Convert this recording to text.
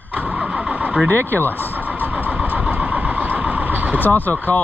Ridiculous. It's also cold.